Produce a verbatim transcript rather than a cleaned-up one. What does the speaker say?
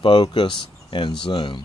Focus, and zoom.